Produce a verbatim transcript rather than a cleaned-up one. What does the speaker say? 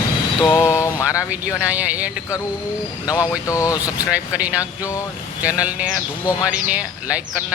તો મારા વિડીયોને અહીંયા એન્ડ કરું. નવા હોય તો સબસ્ક્રાઈબ કરી નાખજો ચેનલને, ધુંબો મારીને લાઈક કરી.